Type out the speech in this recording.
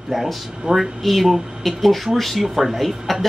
Plans wherein it insures you for life. At the